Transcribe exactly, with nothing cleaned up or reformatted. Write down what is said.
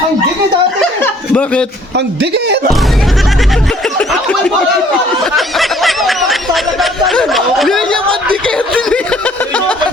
Ang dikit, ang dikit! Bakit? Ang dikit! Binigyan pa dikit!